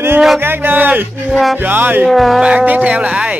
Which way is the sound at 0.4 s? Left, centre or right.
Right.